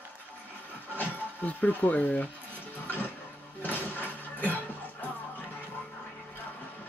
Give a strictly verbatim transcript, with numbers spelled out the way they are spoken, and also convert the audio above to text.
This is a pretty cool area.